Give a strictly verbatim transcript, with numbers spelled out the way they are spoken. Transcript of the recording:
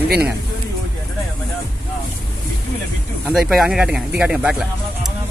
எப்படின்னுங்க அந்த இப்போ அங்கே காட்டுங்க, இப்படி காட்டுங்க பேக்கில்.